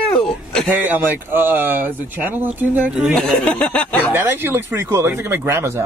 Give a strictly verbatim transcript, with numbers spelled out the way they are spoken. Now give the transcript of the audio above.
Hey, I'm like, uh, is the channel not doing that great? Yeah, that actually looks pretty cool. It looks like my grandma's house.